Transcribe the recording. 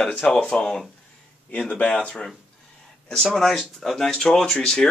Got a telephone in the bathroom. And some of nice toiletries here.